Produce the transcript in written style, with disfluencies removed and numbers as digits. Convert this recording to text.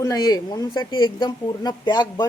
नये म्हणूनसाठी एकदम पूर्ण पॅक बंद.